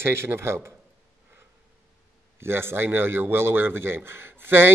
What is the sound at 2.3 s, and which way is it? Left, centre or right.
A man's voice, right.